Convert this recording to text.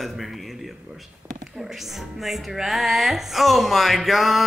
That's marrying Andy, of course. Of course. My dress. Oh my god.